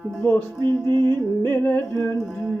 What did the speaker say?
Dost bildiğim ele döndü.